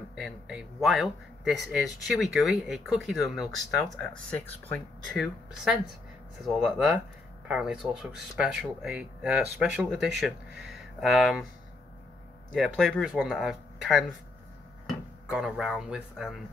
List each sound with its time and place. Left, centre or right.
0.1 s speech: centre
12.4 s speech: centre